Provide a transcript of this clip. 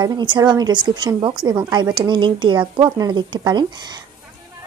এছাড়াও আমি description box এবং আই বাটনে লিঙ্ক দিয়ে রাখবো, আপনারা দেখতে পারেন।